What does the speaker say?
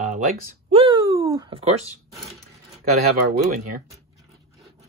Legs. Woo! Of course. Gotta have our woo in here.